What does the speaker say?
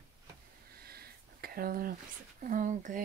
Got a little piece of oak there.